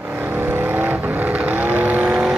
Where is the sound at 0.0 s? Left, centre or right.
Right.